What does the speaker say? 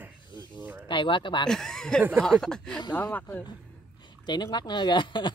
Cay quá các bạn. Đó, đó mắt luôn. Chảy nước mắt nữa kìa.